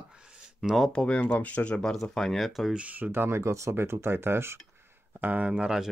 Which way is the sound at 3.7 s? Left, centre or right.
Right.